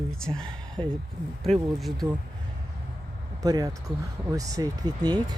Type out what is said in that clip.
Дивіться, приводжу до порядку ось цей квітник.